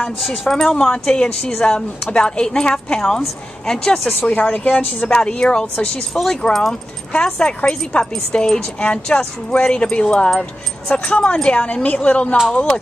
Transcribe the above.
And she's from El Monte, and she's about 8.5 pounds, and just a sweetheart. Again, she's about a year old, so she's fully grown, past that crazy puppy stage, and just ready to be loved. So come on down and meet little Nala. Look.